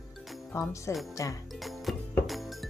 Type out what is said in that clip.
พร้อมเสิร์ฟจ้ะ